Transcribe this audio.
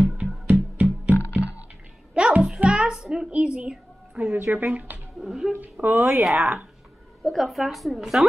That was fast and easy. Is it dripping? Mm-hmm. Oh yeah. Look how fast and easy. Some